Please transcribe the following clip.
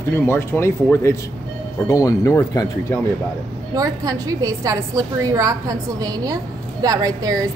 Afternoon, March 24th. We're going North Country. Tell me about it. North Country, based out of Slippery Rock, Pennsylvania. That right there is